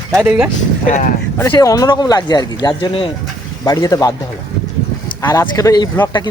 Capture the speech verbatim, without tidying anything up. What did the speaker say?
তাই তো বিকাশ? মানে সে অন্যরকম লাগছে আর কি, যার জন্যে বাড়ি যেতে বাধ্য হলো। আর আজকের এই ব্লগটা।